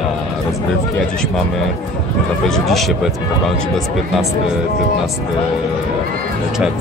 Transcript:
Rozgrywki, a dziś mamy, można powiedzieć, że dziś się powiedzmy to kończy, to jest 15 czerwca.